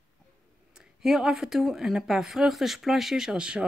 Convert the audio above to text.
Heel af en toe en een paar vreugdesplasjes als